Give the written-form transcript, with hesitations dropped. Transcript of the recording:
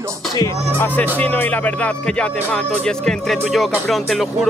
Sí, asesino y la verdad que ya te mato. Y es que entre tú y yo, cabrón, te lo juro.